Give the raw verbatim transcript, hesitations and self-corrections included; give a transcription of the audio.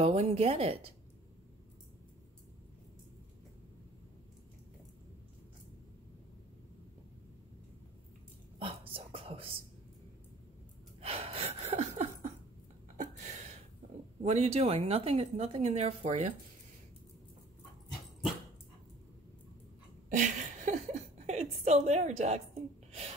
Go and get it. Oh, so close. What are you doing? Nothing, nothing in there for you. It's still there, Jackson.